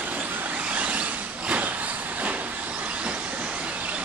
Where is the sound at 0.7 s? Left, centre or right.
Right.